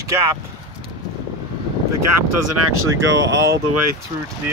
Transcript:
Gap. The gap doesn't actually go all the way through to the